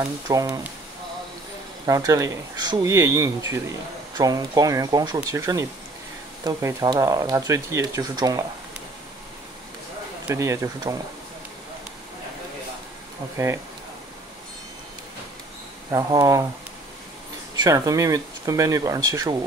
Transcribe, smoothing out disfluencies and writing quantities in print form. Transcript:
中，然后这里树叶阴影距离中，光源光束，其实这里都可以调到它最低也就是中了，最低也就是中了。OK，然后渲染分辨率75%。